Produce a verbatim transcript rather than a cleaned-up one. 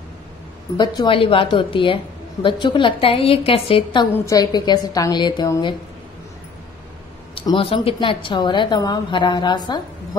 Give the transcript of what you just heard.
बच्चों वाली बात होती है, बच्चों को लगता है ये कैसे इतना ऊंचाई पे कैसे टांग लेते होंगे। मौसम कितना अच्छा हो रहा है, तमाम हरा हरा सा।